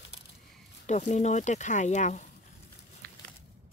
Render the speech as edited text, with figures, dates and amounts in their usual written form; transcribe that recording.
ดอกน้อยๆ แต่ขายาว